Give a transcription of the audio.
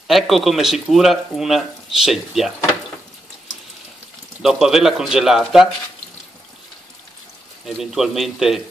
Ecco come si cura una seppia. Dopo averla congelata, eventualmente